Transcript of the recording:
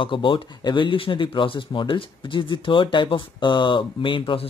Talk about evolutionary process models, which is the third type of main process.